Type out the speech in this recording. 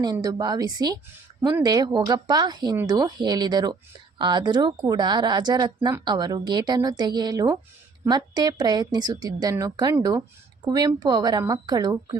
ಎಂದು ಭಾವಿಸಿ ಮುಂದೆ ಹೋಗಪ್ಪ ಎಂದು ಹೇಳಿದರು. ಆದರೂ ಕೂಡ ರಾಜರತ್ನಂ ಅವರು ಗೇಟನ್ನು ತೆಗೆಯಲು ಮತ್ತೆ ಪ್ರಯತ್ನಿಸುತ್ತಿದ್ದನ್ನು ಕಂಡು ಕುವೆಂಪು ಅವರ ಮಕ್ಕಳು.